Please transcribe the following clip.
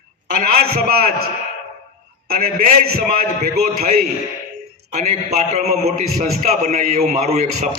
અને આ સમાજ અને બે સમાજ ભેગો થઈ અને એક પાટણમાં મોટી સંસ્થા બનાવી એવું મારું એક સપનું.